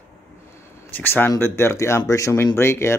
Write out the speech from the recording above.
630 amperes yung main breaker.